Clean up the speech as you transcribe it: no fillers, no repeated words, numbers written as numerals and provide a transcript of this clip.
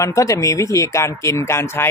มันก็จะมีวิธีการกินการใช้